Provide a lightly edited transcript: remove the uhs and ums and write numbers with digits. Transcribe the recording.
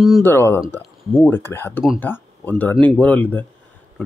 ಸುಂದರವಾದಂಥ 3 ಎಕರೆ 10 ಗುಂಟ, ಒಂದು running borewell ಇದೆ.